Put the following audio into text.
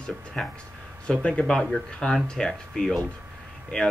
Of text. So think about your contact field as